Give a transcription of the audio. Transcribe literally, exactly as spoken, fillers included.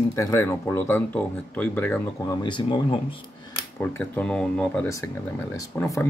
Terreno, por lo tanto estoy bregando con Amazing Mobile Homes porque esto no, no aparece en el M L S. Bueno, familia.